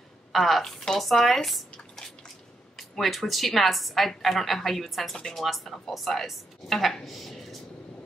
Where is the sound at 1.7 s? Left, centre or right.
Left.